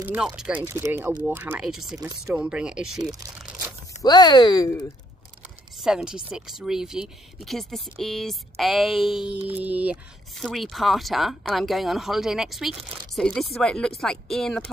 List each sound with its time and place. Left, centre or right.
0.0 s speech: centre
2.0 s speech: centre
3.1 s speech: centre
4.0 s speech: centre
5.8 s speech: centre